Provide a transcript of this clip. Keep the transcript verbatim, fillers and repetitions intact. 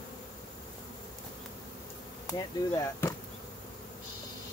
Can't do that.